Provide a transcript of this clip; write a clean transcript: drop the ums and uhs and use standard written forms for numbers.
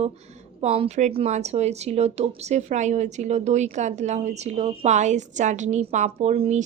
Pomfret মাছ হয়েছিল, তোপসে fry হয়েছিল, দই কাতলা হয়েছিল, পায়েস, চাটনি, পাঁপড়, মিষ্টি।